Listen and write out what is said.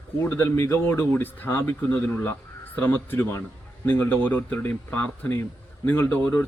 കൂടുതൽ മികവോടുകൂടി സ്ഥാപിക്കുന്നതിനുള്ള ശ്രമത്തിലുമാണ്. നിങ്ങളുടെ ഓരോരുത്തരുടെയും പ്രാർത്ഥനയും നിങ്ങളുടെ.